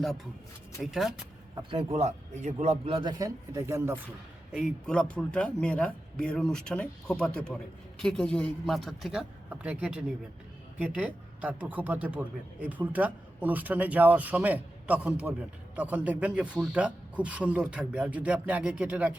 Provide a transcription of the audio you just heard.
গেঁদা ফুল, এইটা আপনার গোলাপ, এই যে গোলাপগুলা দেখেন, এটা গেঁদা ফুল। এই গোলাপ ফুলটা মেয়েরা বিয়ের অনুষ্ঠানে খোপাতে পরে। ঠিক এই যে এই মাথার থেকে আপনি কেটে নেবেন, কেটে তারপর খোপাতে পরবেন। এই ফুলটা অনুষ্ঠানে যাওয়ার সময় তখন পরবেন, তখন দেখবেন যে ফুলটা খুব সুন্দর থাকবে। আর যদি আপনি আগে কেটে রাখেন।